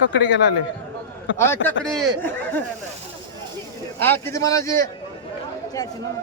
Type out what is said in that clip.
ककडी घ्यायला आले. आय ककडी, किती म्हणायची?